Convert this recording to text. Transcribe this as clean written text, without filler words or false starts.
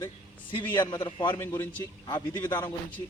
CVR method farming గురించి, ఆ విధి విధానం గురించి.